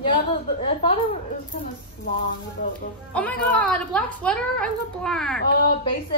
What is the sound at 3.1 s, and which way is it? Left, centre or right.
A woman's voice, centre.